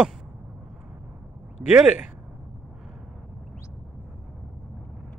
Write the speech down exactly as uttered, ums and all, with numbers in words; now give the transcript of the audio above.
Get it.